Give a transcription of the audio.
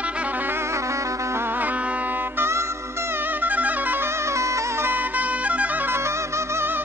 (no speech)